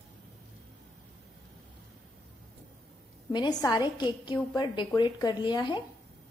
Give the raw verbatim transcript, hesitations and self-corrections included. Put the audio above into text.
मैंने सारे केक के ऊपर डेकोरेट कर लिया है।